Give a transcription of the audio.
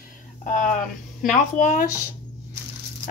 Mouthwash.